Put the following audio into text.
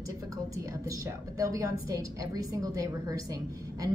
Difficulty of the show. But they'll be on stage every single day rehearsing, and